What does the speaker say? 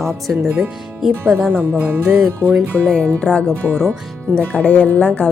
Shops இருந்தது. இப்போ தான் நம்ம வந்து கோயிலுக்குள்ளே என்ட்ராக போகிறோம். இந்த கடையெல்லாம்.